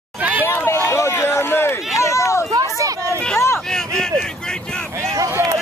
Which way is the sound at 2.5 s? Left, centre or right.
Right.